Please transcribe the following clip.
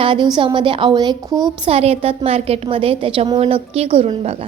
या दिवसामध्ये आवळे खूप सारे येतात मार्केटमध्ये, त्याच्यामुळे नक्की करून बघा.